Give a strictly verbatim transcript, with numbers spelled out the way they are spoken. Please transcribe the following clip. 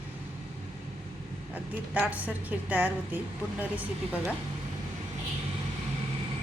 अगदी दाटसर खीर तयार होते. पूर्ण रेसिपी बघा.